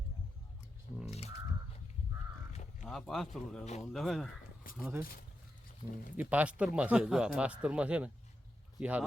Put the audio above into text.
આ પાસ્તરું છે, તો દેખાય છે નથી. એ પાસ્તરમાં છે, જો આ પાસ્તરમાં છે ને એ સારું.